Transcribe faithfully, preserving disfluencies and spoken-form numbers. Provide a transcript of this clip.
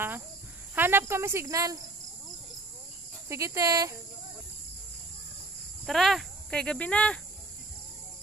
Hanap kami signal. Sige, te. Tara, kay gabi na.